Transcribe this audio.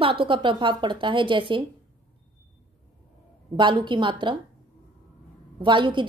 बातों का प्रभाव पड़ता है, जैसे बालू की मात्रा, वायु की।